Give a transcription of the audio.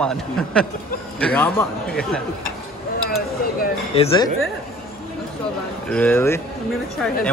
Yeah, man. Oh, it's so good. Is it? Is it? It's so good. Really? I'm going to try his.